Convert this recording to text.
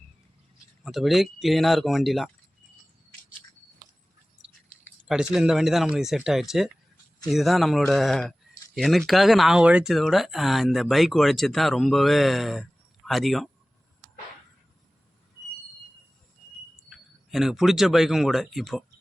மற்றபடி க்ளீனாக இருக்கும் வண்டிலாம். கடைசியில் இந்த வண்டி தான் நம்மளுக்கு செட் ஆகிடுச்சு. இதுதான் நம்மளோட, எனக்காக நான் உழைச்சதை விட இந்த பைக் உழைச்சது தான் ரொம்பவே அதிகம். எனக்கு பிடிச்ச பைக்கும் கூட இப்போது.